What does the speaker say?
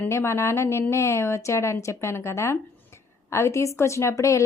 మా నాన్న నిన్నే వచ్చాడని చెప్పాను కదా, అవి తీసుకొచ్చినప్పుడే.